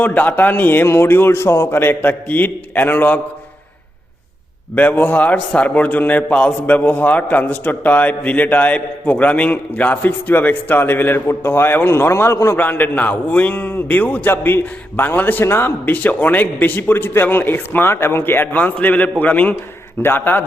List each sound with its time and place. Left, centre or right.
0.0 s a man's voice: left
1.8 s a man's voice: left
4.7 s a man's voice: centre; by 12.5 s left
12.5 s a man's voice: left